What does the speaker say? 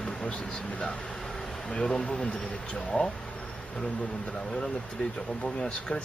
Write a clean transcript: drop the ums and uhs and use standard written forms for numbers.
볼 수 있습니다. 뭐 이런 부분들이겠죠. 이런 부분들하고 이런 것들이 조금 보면 스크래치.